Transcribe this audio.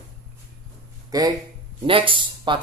Okay? Next.